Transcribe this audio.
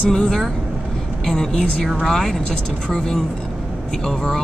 Smoother and an easier ride and just improving the overall.